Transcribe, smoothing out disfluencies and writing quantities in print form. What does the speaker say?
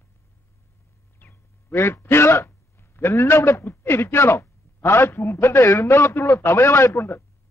വെട്ടികള് എല്ലാം ഇവിടെ കുത്തിയിരിക്കാണോ? ആ ശുംഭന്റെ എഴുന്നള്ളത്തിനുള്ള സമയമായിട്ടുണ്ട്.